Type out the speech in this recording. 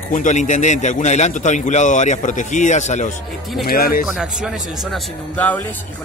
Junto al intendente, ¿algún adelanto está vinculado a áreas protegidas, a los humedales? Tiene Que ver con acciones en zonas inundables y con